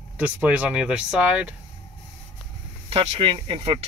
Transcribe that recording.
Displays on either side. Touchscreen infotainment.